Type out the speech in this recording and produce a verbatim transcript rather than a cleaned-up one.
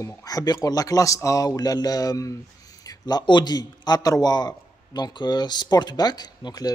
حاب يقول la Classe A ولا la Audi A trois، donc Sportback، donc.